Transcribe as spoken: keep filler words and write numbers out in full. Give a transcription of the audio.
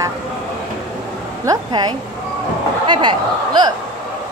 Look, Pay. Hey, Pay, look.